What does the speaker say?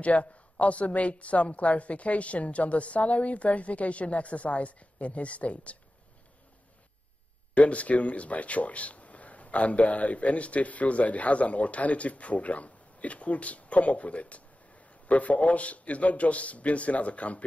Also made some clarifications on the salary verification exercise in his state. The scheme is by choice. And if any state feels that it has an alternative program, it could come up with it. But for us, it's not just being seen as a campaign.